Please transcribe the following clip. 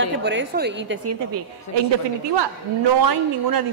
Por eso y te sientes bien. En definitiva, no hay ninguna